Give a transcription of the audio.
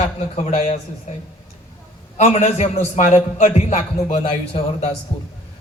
ખવડાયા છે સાહેબ. હમણાં જ એમનું સ્મારક 2.5 લાખનું બનાવ્યું છે હરદાસપુર.